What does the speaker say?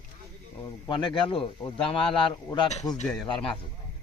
কনে গেল ও দামাল আর ওরা খোঁজ দিয়ে আর মাছ।